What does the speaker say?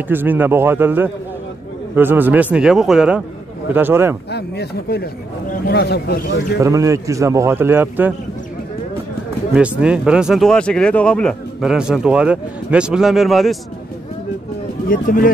200 mingdan baho aytildi. O'zimiz местный ga bu qo'ylar ham. Ko'tarib yuboraymi? Ha, местный qo'ylar. Munosib qo'y. 1 million 200 dan baho aytilyapti. Местный. Birinchisini tug'ar shekilli tog'a bular. Birinchisini tug'adi. Necha puldan bermadingiz? 7 million.